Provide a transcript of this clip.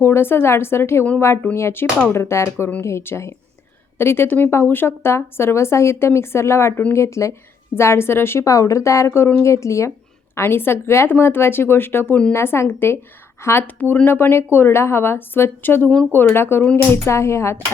थोडंसं जाडसर ठेवून वाटून याची पावडर तयार करून घ्यायची आहे. तर इथे तुम्ही पाहू शकता सर्व साहित्य मिक्सरला वाटून घेतलं आहे, जाडसर अशी पावडर तयार करून घेतली आहे. आणि सगळ्यात महत्त्वाची गोष्ट पुन्हा सांगते, हात पूर्णपणे कोरडा हवा, स्वच्छ धुवून कोरडा करून घ्यायचा आहे हात.